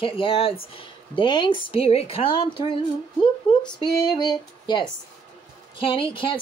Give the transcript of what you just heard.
Yeah, it's dang spirit come through. Whoop, whoop, spirit. Yes. Can't